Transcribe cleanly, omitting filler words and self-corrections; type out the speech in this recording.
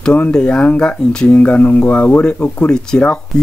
Rutonde yanga inshingano ngo habure ukurikiraho.